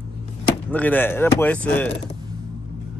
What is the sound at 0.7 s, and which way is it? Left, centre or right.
Speech, centre.